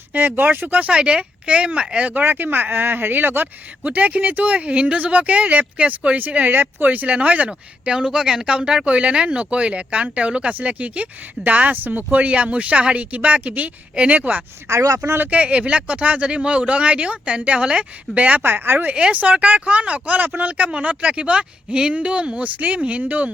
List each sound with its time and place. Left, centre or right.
0.1 s speech: right
0.8 s speech: right
14.7 s speech: right
15.3 s speech: right
18.4 s speech: right
18.9 s speech: right